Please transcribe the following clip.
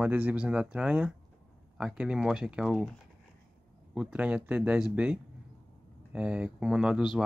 Um adesivozinho da Trangia. Aqui ele mostra que é o Trangia T10B, com manual do usuário.